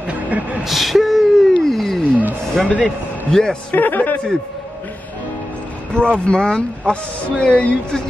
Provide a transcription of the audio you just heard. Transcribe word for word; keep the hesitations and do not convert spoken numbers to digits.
Jeez. Remember this? Yes, reflective. Bruv, man, I swear you just.